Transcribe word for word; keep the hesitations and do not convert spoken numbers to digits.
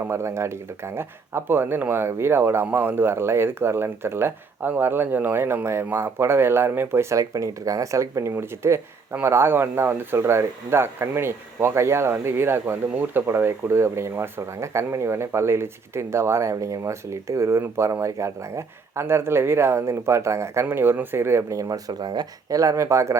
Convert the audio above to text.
மாதிரி தான் காட்டிக்கிட்டு இருக்காங்க. அப்போ வந்து நம்ம வீராவோட அம்மா வந்து வரல, எதுக்கு வரலன்னு தெரில. அவங்க வரலன்னு சொன்னோடனே நம்ம மா புடவை எல்லாருமே போய் செலக்ட் பண்ணிகிட்டு இருக்காங்க. செலக்ட் பண்ணி முடிச்சுட்டு நம்ம ராகவன் தான் வந்து சொல்கிறாரு, இந்தா கண்மணி உன் கையால் வந்து வீராவுக்கு வந்து முகூர்த்த புடவை கொடு அப்படிங்கிற மாதிரி சொல்கிறாங்க. கண்மணி உடனே பல்ல இழிச்சிக்கிட்டு இந்தா வாரேன் அப்படிங்கிற மாதிரி சொல்லிட்டு விறுவிறுன்னு போகிற மாதிரி காட்டுறாங்க. அந்த இடத்துல வீரா வந்து நிப்பாட்டுறாங்க. கண்மணி ஒரு நிமிஷம் இரு அப்படிங்கிற மாதிரி சொல்கிறாங்க. எல்லாருமே பார்க்குறாங்க.